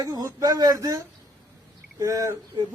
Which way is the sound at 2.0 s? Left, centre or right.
Right.